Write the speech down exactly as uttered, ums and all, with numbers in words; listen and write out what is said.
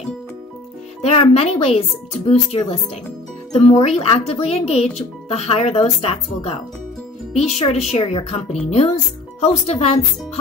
There are many ways to boost your listing. The more you actively engage, the higher those stats will go. Be sure to share your company news, host events,